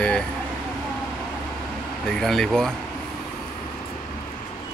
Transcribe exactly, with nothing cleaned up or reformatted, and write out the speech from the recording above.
De Gran Lisboa.